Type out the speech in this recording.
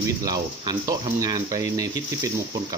วิตเรา หันโต๊ะทำงานไปในทิศที่เป็นมงคลกับ